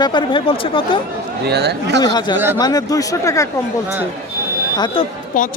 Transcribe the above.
ব্যাপারী ভাই বলছে কত? 2000। 2000, মানে 200 টাকা কম বলছে। হয়তো।